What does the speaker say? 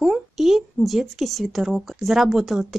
И детский свитерок. Заработала.